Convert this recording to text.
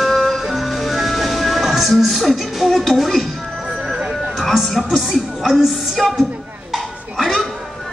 阿孙说的无道理，打声不死，还声不，来人！